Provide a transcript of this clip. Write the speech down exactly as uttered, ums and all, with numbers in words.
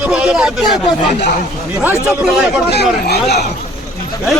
రాష్ట్ర ప్రజల కోసం.